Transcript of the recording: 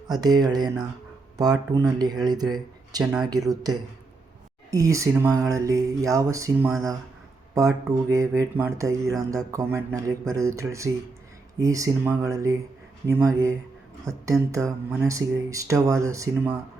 ಅದೇ ಎಳೆನ ಪಾರ್ಟ್ 2ನಲ್ಲಿ ಹೇಳಿದರೆ ಚೆನ್ನಾಗಿರುತ್ತೆ. ಈ ಸಿನಿಮಾಗಳಲ್ಲಿ ಯಾವ ಸಿನಿಮಾದ ಪಾರ್ಟ್ 2ಗೆ ವೇಟ್ ಮಾಡ್ತಾ ಇದ್ದೀರಾ ಅಂತ ಕಾಮೆಂಟ್ನಲ್ಲಿ ಬರೆದು ತಿಳಿಸಿ. ಈ ಸಿನಿಮಾಗಳಲ್ಲಿ ನಿಮಗೆ ಅತ್ಯಂತ ಮನಸ್ಸಿಗೆ ಇಷ್ಟವಾದ ಸಿನಿಮಾ.